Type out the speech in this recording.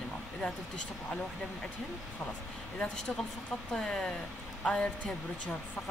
إذا تريد تشتغل على واحدة من عندهن خلاص. إذا تشتغل فقط air temperature فقط.